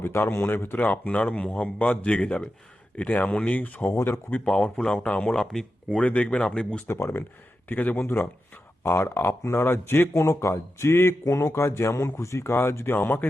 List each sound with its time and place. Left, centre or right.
0.0 s a man's voice: left
4.4 s speech: centre
6.0 s speech: centre
6.8 s speech: left